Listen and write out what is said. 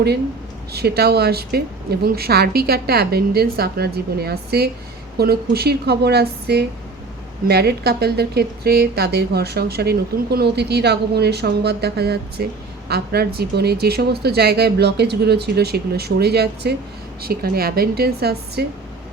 করেন সেটাও আসবে এবং সার্বিক একটা অ্যাবেন্ডেন্স আপনার জীবনে আসছে। কোনো খুশির খবর আসছে। ম্যারিড কাপলদের ক্ষেত্রে তাদের ঘর সংসারে নতুন কোনো অতিথির আগমনের সংবাদ দেখা যাচ্ছে। আপনার জীবনে যে সমস্ত জায়গায় ব্লকেজগুলো ছিল সেগুলো সরে যাচ্ছে, সেখানে অ্যাবেন্ডেন্স আসছে।